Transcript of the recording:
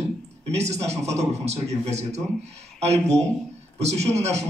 Вместе с нашим фотографом Сергеем Газетовым альбом, посвященный нашему